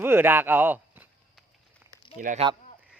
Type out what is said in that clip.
วื้อดากเอา นี่แหละครับ